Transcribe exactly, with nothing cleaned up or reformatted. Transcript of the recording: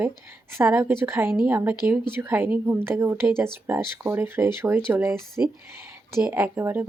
সারাও কিছু খাইনি, আমরা কেউই কিছু খাইনি। ঘুম থেকে উঠেই জাস্ট ব্রাশ করে ফ্রেশ হয়ে চলে এসেছি যে একেবারে।